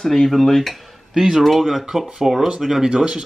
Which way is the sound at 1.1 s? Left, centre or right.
Centre.